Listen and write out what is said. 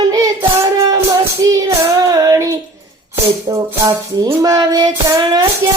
ને તારામતી રાણી, એ તો કાશીમાં વેચાણા.